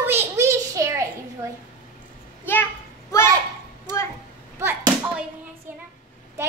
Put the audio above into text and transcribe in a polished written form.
We share it usually. Yeah, but oh, you can see now.